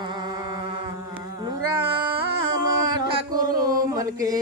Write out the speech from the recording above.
राम ठाकुर मन के।